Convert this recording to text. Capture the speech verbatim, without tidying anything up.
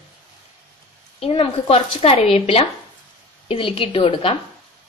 ഇനി നമുക്ക് കുറച്ച് കറിവേപ്പില ഇതിലേക്ക് ഇട്ട് കൊടുക്കാം.